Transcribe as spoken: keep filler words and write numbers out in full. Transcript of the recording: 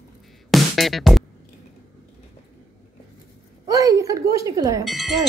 ओए ये खरगोश निकल आया। क्या है?